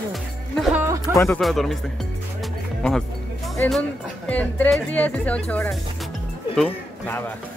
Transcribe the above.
No. ¿Cuántas horas dormiste? Vamos. En 3 días hice 8 horas. ¿Tú? Nada.